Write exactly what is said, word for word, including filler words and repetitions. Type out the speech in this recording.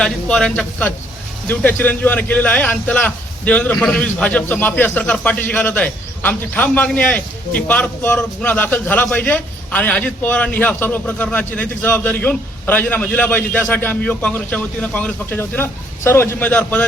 अजित पवार यांच्या का- दिवट्या चिरंजीवाने केलेला आहे आणि त्याला देवेंद्र फडणवीस भाजपचं माफिया सरकार पाठीशी घालत आहे. आमची ठाम मागणी आहे की पार्थ पवार गुन्हा दाखल झाला पाहिजे आणि अजित पवारांनी ह्या सर्व प्रकरणाची नैतिक जबाबदारी घेऊन राजीनामा दिला पाहिजे. त्यासाठी आम्ही युवक काँग्रेसच्या वतीनं, काँग्रेस पक्षाच्या वतीनं सर्व जिम्मेदार पदाधिकारी.